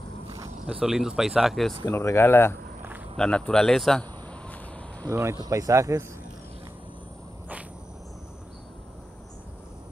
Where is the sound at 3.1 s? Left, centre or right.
Centre.